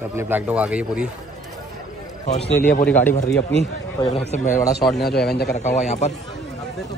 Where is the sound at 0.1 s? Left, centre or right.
Centre.